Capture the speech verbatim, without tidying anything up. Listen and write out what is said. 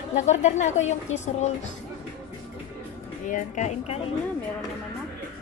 Nag-order na ako yung cheese rolls. Ayan, kain, kain. Na, meron naman na.